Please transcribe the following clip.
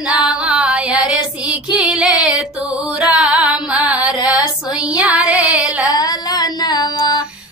अरे सीखिले तू राम रसोईया रे ललनवा।